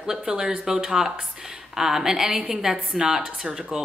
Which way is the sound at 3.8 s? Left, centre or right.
Centre.